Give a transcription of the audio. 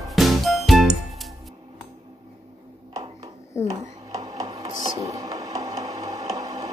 Let's see.